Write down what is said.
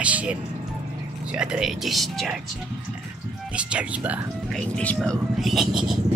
Machine. Si Adre discharge. Discharge ba? Ka-English ba? Oh?